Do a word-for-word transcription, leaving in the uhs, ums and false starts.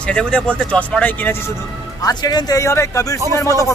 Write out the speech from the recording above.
সেজে গুজে বলতে চশমাটাই কিনেছি শুধু। আজকে কিন্তু এইভাবে কবির সিং এর মতো।